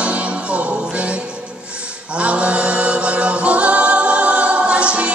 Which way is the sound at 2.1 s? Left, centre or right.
Right.